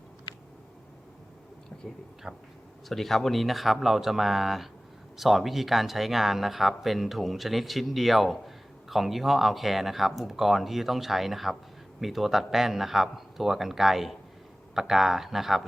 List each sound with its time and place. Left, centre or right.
2.3 s speech: centre
2.9 s speech: centre